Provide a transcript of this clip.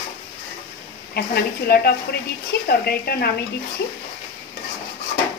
এখন আমি চুলাটা অফ করে দিচ্ছি, তরকারিটাও নামিয়ে দিচ্ছি।